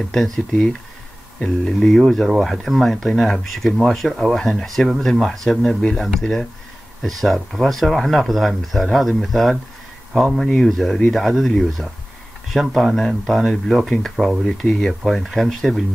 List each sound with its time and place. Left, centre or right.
0.1 s speech: centre
1.8 s speech: centre
14.1 s speech: centre
14.4 s speech: centre